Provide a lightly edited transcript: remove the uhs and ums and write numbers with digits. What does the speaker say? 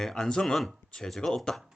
안성은 최저가 없다.